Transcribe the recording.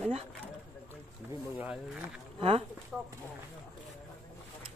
Ano? Hindi mga Ha?